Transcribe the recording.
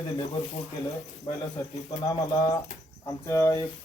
दिले, भरपूर केलं बैलासाठी, पण आम्हाला आमच्या एक.